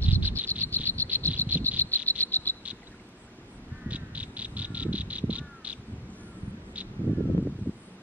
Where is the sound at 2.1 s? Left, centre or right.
Left.